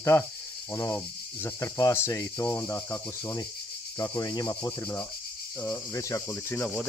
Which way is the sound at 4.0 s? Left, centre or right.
Left.